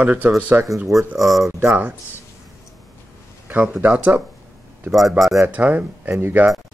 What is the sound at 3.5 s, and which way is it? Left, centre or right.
Speech, right.